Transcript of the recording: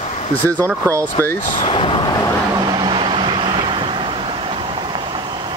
This is on a crawl space.